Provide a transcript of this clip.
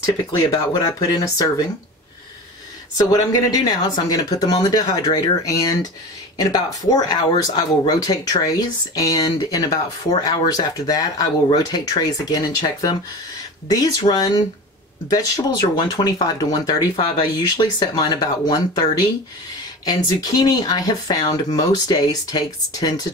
Typically about what I put in a serving. So what I'm going to do now is I'm going to put them on the dehydrator, and in about 4 hours I will rotate trays, and in about 4 hours after that I will rotate trays again and check them. These run, vegetables are 125 to 135. I usually set mine about 130, and zucchini I have found most days takes 10 to